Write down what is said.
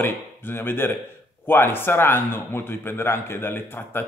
Bisogna vedere quali saranno, molto dipenderà anche dalle trattative.